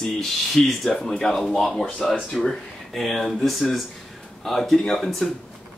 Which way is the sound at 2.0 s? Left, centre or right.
Left.